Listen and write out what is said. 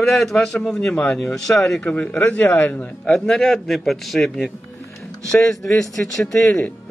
Представляет вашему вниманию шариковый радиальный однорядный подшипник 6204.